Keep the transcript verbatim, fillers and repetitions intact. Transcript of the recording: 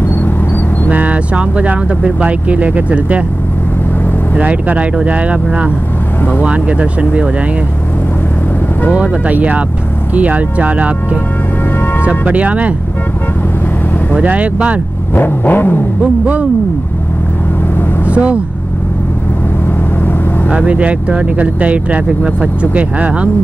मैं शाम को जा रहा हूँ तो फिर बाइक की लेके चलते हैं, राइड का राइड हो जाएगा अपना, भगवान के दर्शन भी हो जाएंगे। और बताइए आप की हाल चाल है आपके, सब बढ़िया में? हो जाए एक बार बुम बुम। सो अभी देख तो निकलते ही ट्रैफिक में फंस चुके हैं हम।